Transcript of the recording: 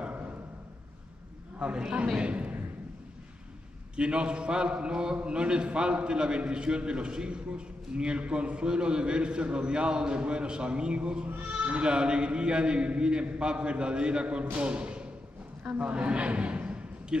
Amén. Amén. Que no les falte la bendición de los hijos, ni el consuelo de verse rodeado de buenos amigos, ni la alegría de vivir en paz verdadera con todos. Amén. Que